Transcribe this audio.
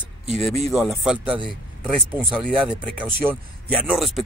Y debido a la falta de responsabilidad, de precaución y a no respetar.